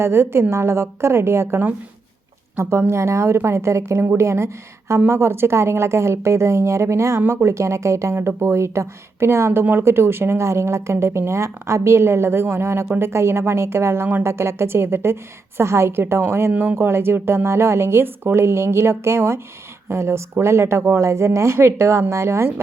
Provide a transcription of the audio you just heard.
അത് തിന്നാനുള്ളതൊക്കെ റെഡിയാക്കണം. അപ്പം ഞാൻ ആ ഒരു പണിത്തിരക്കിലും കൂടിയാണ്. അമ്മ കുറച്ച് കാര്യങ്ങളൊക്കെ ഹെൽപ്പ് ചെയ്ത് കഴിഞ്ഞാൽ പിന്നെ അമ്മ കുളിക്കാനൊക്കെ ആയിട്ട് അങ്ങോട്ട് പോയിട്ടോ. പിന്നെ നന്ദുമോൾക്ക് ട്യൂഷനും കാര്യങ്ങളൊക്കെ ഉണ്ട്. പിന്നെ അബിയല്ലേ ഉള്ളത്, ഓനെ കൊണ്ട് കഴിയണ പണിയൊക്കെ വെള്ളം കൊണ്ടൊക്കലൊക്കെ ചെയ്തിട്ട് സഹായിക്കും കേട്ടോ. ഓൻ എന്നും കോളേജ് വിട്ട് വന്നാലോ അല്ലെങ്കിൽ സ്കൂളില്ലെങ്കിലൊക്കെ ഓൻ, അല്ലോ സ്കൂളല്ല കേട്ടോ, കോളേജ് തന്നെ വിട്ട് വന്നാലും ഓൻ.